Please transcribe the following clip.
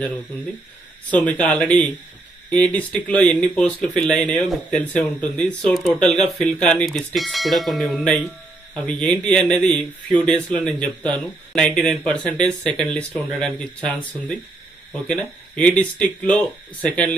జరుగుతుంది. సో మీకు ఆల్రెడీ ఏ డిస్టిక్ లో ఎన్ని పోస్టులు ఫిల్ అయినాయో మీకు తెలిసే ఉంటుంది. సో టోటల్ గా ఫిల్ కాని డిస్టిక్స్ కూడా కొన్ని ఉన్నాయి. అవి ఏంటి అనేది ఫ్యూ డేస్ లో నేను చెప్తాను. 99% సెకండ్ లిస్ట్ ఉండడానికి ఛాన్స్ ఉంది. ఓకేనా? ఏ డిస్టిక్ లో సెకండ్